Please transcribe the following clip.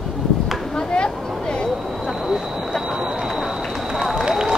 まだやってんで。